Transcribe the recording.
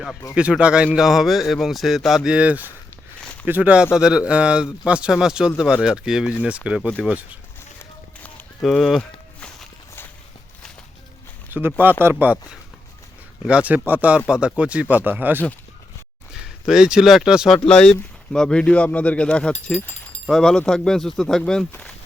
কিছু টাকা ইনকাম হবে এবং সে তা দিয়ে কিছুটা তাদের 5-6 মাস চলতে পারে আর কি এই বিজনেস করে প্রতি বছর। তো শুধু পাত আর পাত, গাছে পাতা আর পাতা, কচি পাতা। আসো। তো এই ছিল একটা শর্ট লাইভ বা ভিডিও আপনাদেরকে দেখাচ্ছি। সবাই ভালো থাকবেন, সুস্থ থাকবেন।